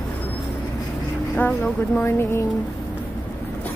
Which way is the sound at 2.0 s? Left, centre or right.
Left.